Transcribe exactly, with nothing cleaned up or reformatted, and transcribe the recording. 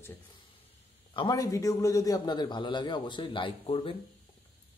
আমার এই ভিডিওগুলো যদি আপনাদের ভালো লাগে অবশ্যই লাইক করবেন।